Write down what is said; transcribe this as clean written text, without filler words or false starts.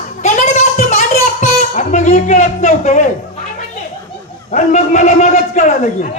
ಕನ್ನಡ ಬಾತ್ ಮಾಡ್ರಿ ಅಪ್ಪ. आणि मग हे कळत नव्हतं होय. आणि मग मला मगच कळालं की.